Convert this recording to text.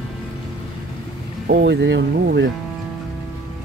Uy, tenía un nudo, mira.